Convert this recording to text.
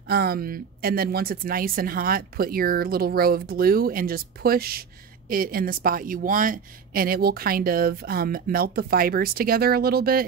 And then once it's nice and hot, put your little row of glue and just push it in the spot you want, and it will kind of melt the fibers together a little bit.